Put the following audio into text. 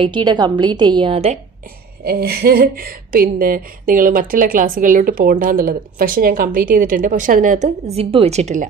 നൈറ്റിയുടെ complete ചെയ്യാതെ പിന്നെ നിങ്ങൾ മറ്റുള്ള ക്ലാസ്സുകളിലോട്ട് പോകണ്ടെന്നുള്ളത്. പക്ഷേ ഞാൻ കംപ്ലീറ്റ് ചെയ്തിട്ടുണ്ട്. പക്ഷെ അതിനകത്ത് സിബ് വെച്ചിട്ടില്ല.